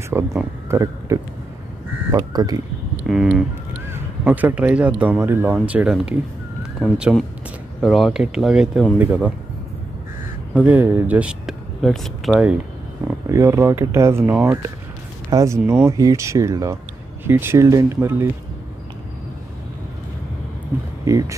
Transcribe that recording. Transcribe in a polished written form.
తీసుకొద్దాం కరెక్ట్ పక్కకి. ఒకసారి ట్రై చేద్దాం మరి లాంచ్ చేయడానికి. కొంచెం రాకెట్ లాగా అయితే ఉంది కదా. Okay, just let's try. Your rocket has no heat shield. Heat shield ఏంటి మళ్ళీ? హీట్.